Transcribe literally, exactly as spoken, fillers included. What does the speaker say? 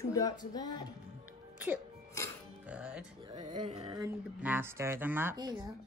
Two dots of that. Two. Good. And now stir them up. There you go.